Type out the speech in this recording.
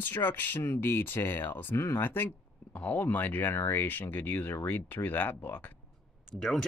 Instruction details. I think all of my generation could use a read through that book. Don't